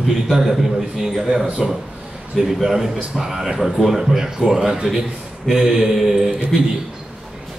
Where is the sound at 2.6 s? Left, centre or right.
Centre.